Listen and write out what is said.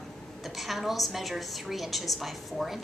The panels measure 3 inches by 4 inches.